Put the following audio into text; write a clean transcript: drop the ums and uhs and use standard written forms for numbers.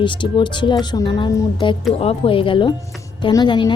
বৃষ্টি পড়ছিল আর সোনামার মুডটা একটু অফ হয়ে গেল, কেন জানি না।